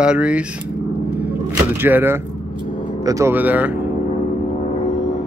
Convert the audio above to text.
Batteries for the Jetta. That's over there.